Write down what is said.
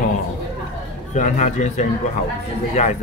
哦，虽然他今天声音不好，可是这家还是。